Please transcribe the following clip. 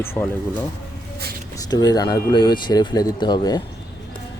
ফল এগুলো। স্ট্রবেরি রানারগুলো এভাবে ছেড়ে ফেলে দিতে হবে।